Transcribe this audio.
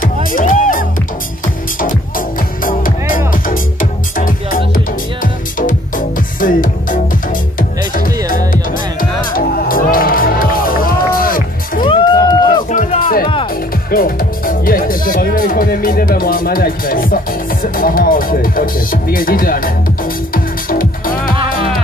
3 عشقیه یا نه؟ 3 2 1. استفاده نمی‌کنه، می‌ده به محمد اکبری. آها، okay. دیگه دیجانه.